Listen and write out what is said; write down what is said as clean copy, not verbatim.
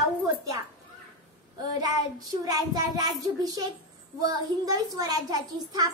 होत्या. शिवरायांचा राज्याभिषेक व हिंदवी स्वराज्याची स्थापना.